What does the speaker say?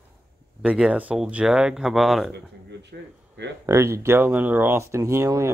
Big ass old Jag. How about it? That's in good shape. Yeah. There you go. Another Austin Healey.